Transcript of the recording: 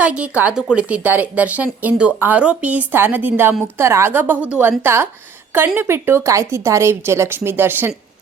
ಕಾದು ಕುಳಿತಿದ್ದಾರೆ ದರ್ಶನ್ ಎಂದು ಆರೋಪಿ ಸ್ಥಾನದಿಂದ ಮುಕ್ತರಾಗಬಹುದು ಅಂತ ಕಣ್ಣು ಬಿಟ್ಟು ಕಾಯ್ತಿದ್ದಾರೆ ವಿಜಯಲಕ್ಷ್ಮಿ ದರ್ಶನ್.